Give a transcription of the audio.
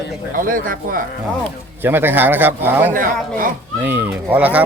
เอาเลยครับพ่อ เขียนมาต่างหากนะครับ เอา เอา นี่พอแล้วครับ